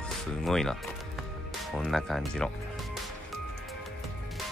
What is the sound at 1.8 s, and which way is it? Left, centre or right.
Speech, centre.